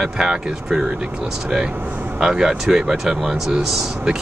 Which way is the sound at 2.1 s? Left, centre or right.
Centre.